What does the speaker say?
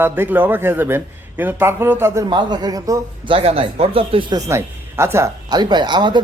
দেখলে অবাক হয়ে যাবেন, কিন্তু তারপরেও তাদের মাল রাখার কিন্তু জায়গা নাই, পর্যাপ্ত স্পেস নাই। আচ্ছা আরিফ ভাই, আমাদের।